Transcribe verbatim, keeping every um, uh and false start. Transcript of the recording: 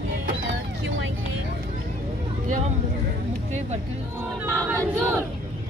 क्यों आई हैं? ये हम मुख्य वर्कर। मंजूर।